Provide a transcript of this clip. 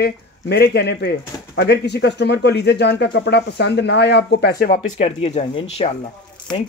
मेरे कहने पे अगर किसी कस्टमर को अलीज़े जान का कपड़ा पसंद ना आया, आपको पैसे वापस कर दिए जाएंगे इंशाअल्लाह। Thank.